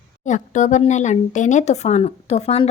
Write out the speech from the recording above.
ఈ అక్టోబర్ నెల అంటేనే తుఫాను. తుఫాన్.